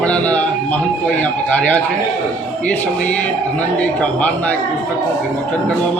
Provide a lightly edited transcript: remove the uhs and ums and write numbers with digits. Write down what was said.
ગામડાના મહંતો અહીંયા પધાર્યા છે. એ સમયે ધનંજય ચૌહાણના એક પુસ્તકનું વિમોચન કરવામાં.